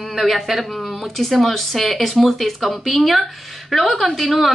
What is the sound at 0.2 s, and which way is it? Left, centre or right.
Speech, centre.